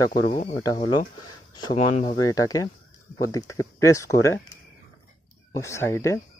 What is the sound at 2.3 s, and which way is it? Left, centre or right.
Speech, centre.